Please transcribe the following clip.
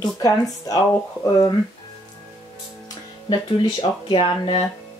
Du kannst auch natürlich auch gerne